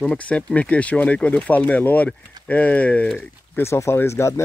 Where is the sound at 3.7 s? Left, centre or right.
Left.